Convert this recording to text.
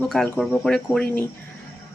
কাল করব করে করিনি।